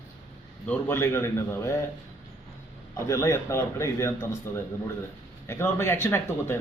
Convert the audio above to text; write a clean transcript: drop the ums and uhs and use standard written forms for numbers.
ದೌರ್ಬಲ್ಯಗಳೇನಿದಾವೆ, ಅದೆಲ್ಲ ಯತ್ನಾಳ್ ಅವ್ರ ಕಡೆ ಇದೆ ಅಂತ ಅನಿಸ್ತದೆ ಇದು ನೋಡಿದರೆ. ಯಾಕಂದ್ರೆ ಅವ್ರ ಬಗ್ಗೆ ಆ್ಯಕ್ಷನ್ ಯಾಕೆ ತಗೋತಾ ಇಲ್ಲ?